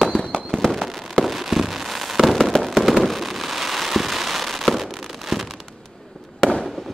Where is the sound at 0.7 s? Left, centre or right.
Centre.